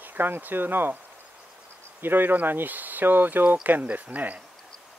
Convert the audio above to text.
期間中のいろいろな日照条件ですね。